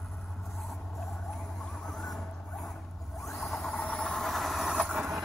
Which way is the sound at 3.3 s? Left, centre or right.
Centre.